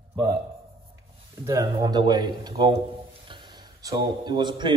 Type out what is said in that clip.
But then on the way to go, so it was a pretty